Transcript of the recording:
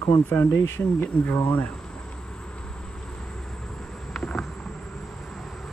Corn foundation getting drawn out.